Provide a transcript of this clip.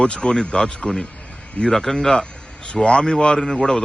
దోచుకొని దాచుకొని ఈ రకంగా స్వామివారిని కూడా.